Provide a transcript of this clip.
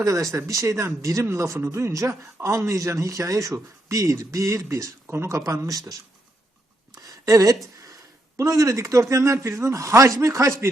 Arkadaşlar bir şeyden birim lafını duyunca anlayacağın hikaye şu. 1, 1, 1. Konu kapanmıştır. Evet. Buna göre dikdörtgenler prizmanın hacmi kaç birim?